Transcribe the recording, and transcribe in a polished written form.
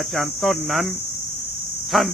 อาจารย์ต้นนั้น ท่าน